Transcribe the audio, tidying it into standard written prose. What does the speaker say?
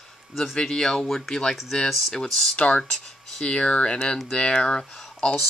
The video would be like this. It would start here and end there. Also,